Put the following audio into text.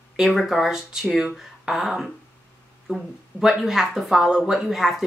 in regards to what you have to follow, what you have to